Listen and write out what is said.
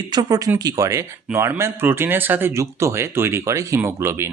এরিথ্রোপ্রোটিন কি করে? নর্মাল প্রোটিনের সাথে যুক্ত হয়ে তৈরি করে হিমোগ্লোবিন।